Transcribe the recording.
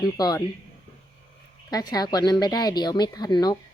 ก่อน ถ้าช้ากว่านั้นไม่ได้เดี๋ยวไม่ทันนก